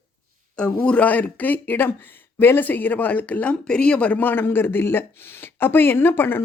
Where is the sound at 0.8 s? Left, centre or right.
Left.